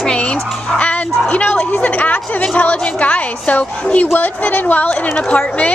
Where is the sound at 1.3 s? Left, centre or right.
Left.